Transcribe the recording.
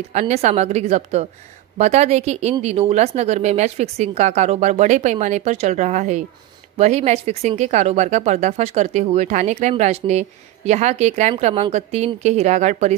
अन्य सामग्री जब्त। बता दें कि इन दिनों उल्हासनगर में मैच फिक्सिंग का कारोबार बड़े पैमाने पर चल रहा है। वही मैच फिक्सिंग के कारोबार का पर्दाफाश करते हुए ठाणे क्राइम ब्रांच ने यहां के क्राइम क्रमांक 3 के हीराघाट।